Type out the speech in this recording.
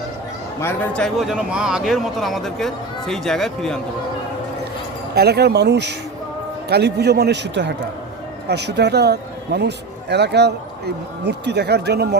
মায়ের কাছে চাইবো যেন মা আগের মতন আমাদেরকে সেই জায়গায় ফিরিয়ে আনতে পারে। এলাকার মানুষ কালী পুজো মানে সুতাহাটা, আর সুতাহাটা মানুষ এলাকার এই মূর্তি দেখার জন্য।